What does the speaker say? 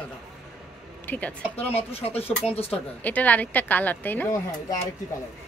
ঠিক আছে, আপনারা মাত্র 2750 টাকা। এটার আরেকটা কালার, তাই না? হ্যাঁ, এটা আরেকটি কালার।